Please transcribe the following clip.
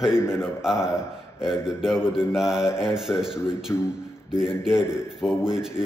Payment of I as the devil denied ancestry to the indebted, for which